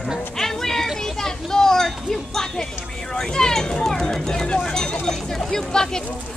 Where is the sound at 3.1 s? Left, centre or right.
Centre.